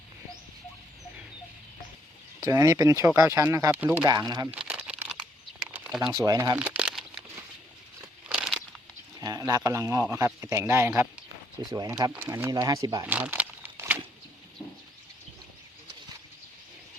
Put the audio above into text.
ส่วนอันนี้เป็นโชคเก้าชั้นนะครับ ลูกด่างนะครับ กำลังสวยนะครับ รากกำลังงอกนะครับไปแต่งได้นะครับ สวยๆนะครับ อันนี้150 บาทนะครับ